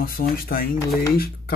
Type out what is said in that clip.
Está em inglês.